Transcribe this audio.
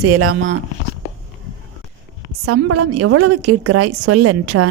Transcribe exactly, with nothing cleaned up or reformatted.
செய்யலாமா? சம்பளம் எவ்வளவு கேட்கிறாய் சொல் என்றான்.